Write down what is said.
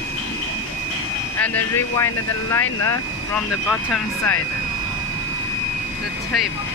And rewind the liner from the bottom side. The tape.